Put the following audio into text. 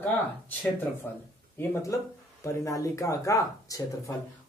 का क्षेत्रफल, ये मतलब परिनालिका का क्षेत्रफल।